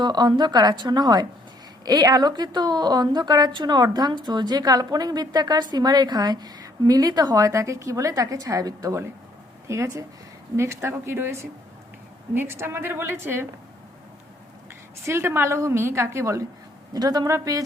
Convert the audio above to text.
অন্ধকারাচ্ছন্ন হয়। এই আলোকিত ও অন্ধকারাচ্ছন্ন অর্ধাংশ যে কাল্পনিক বৃত্তাকার সীমারেখায় মিলিত হয় তাকে কি বলে? তাকে ছায়াবৃত্ত বলে। ঠিক আছে, নেক্সট দেখো কি রয়েছে। নেক্সট আমাদের বলেছে সিল্ট মালভূমি কাকে বলে, যেটা তোমরা পেয়ে।